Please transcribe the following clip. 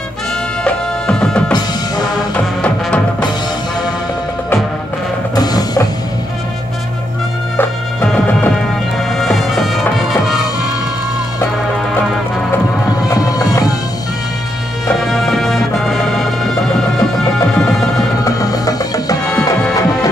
(no speech)